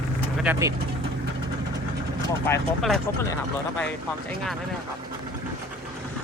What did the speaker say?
มันก็จะติด บอกไฟครบอะไรครบหมดเลยครับรถเอาไปพร้อมใช้งานได้เลยครับ